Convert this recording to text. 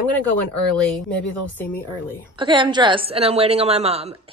I'm gonna go in early. Maybe they'll see me early. Okay, I'm dressed and I'm waiting on my mom.